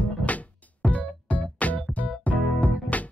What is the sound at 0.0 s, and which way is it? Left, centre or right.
Music, left.